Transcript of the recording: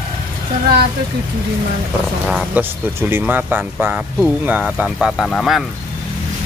175. 175 tanpa bunga, tanpa tanaman.